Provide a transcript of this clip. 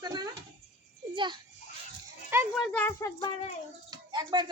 যা একবার যা, একবার। একবার।